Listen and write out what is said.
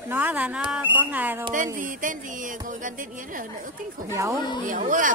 Nó là nó có nghề rồi. Tên gì ngồi gần tên Yến là đỡ kinh khủng. Hiểu. Hiểu à.